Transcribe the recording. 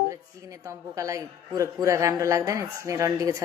चिक्ने त बोकालाई कुरा राम्रो लाग्दैन, चिक्ने रन्डीको।